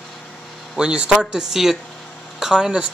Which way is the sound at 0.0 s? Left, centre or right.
Centre.